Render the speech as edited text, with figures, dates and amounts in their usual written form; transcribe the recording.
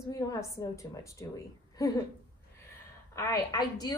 We don't have snow too much, do we? All right, I do